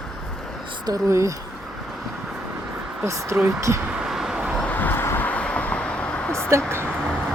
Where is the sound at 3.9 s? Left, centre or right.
Centre.